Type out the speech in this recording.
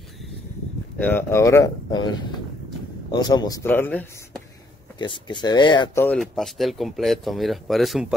Ahora, a ver, vamos a mostrarles que se vea todo el pastel completo. Mira, parece un